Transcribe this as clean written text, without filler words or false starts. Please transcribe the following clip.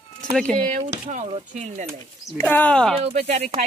चलो। ले उ छौड़ो छीन लेले। का? ये बेचारी खाई।